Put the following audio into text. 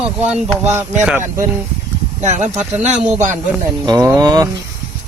ก่อนเพราะว่าแม่บ้านเพิ่นอยากนำพัฒนาหมู่บ้านเพิ่นอัน อ๋อ